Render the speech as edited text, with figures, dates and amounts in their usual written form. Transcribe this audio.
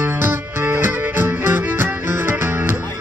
(no speech)